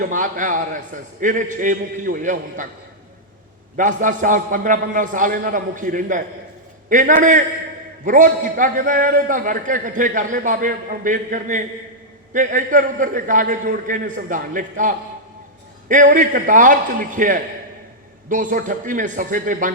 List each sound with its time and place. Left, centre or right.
0.0 s a man's voice: right
3.8 s a man's voice: right